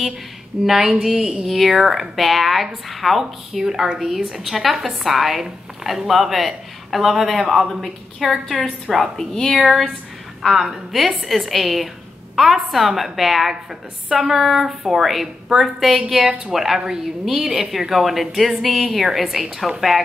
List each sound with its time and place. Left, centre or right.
0.7 s a woman's voice: centre
1.1 s a woman's voice: right
1.4 s speech: centre
9.1 s speech: centre
9.6 s a woman's voice: centre
19.7 s a woman's voice: centre